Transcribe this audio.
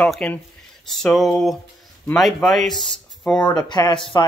Talking. So my advice for the past 5